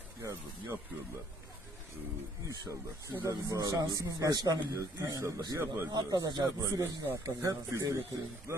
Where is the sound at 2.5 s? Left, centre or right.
Right.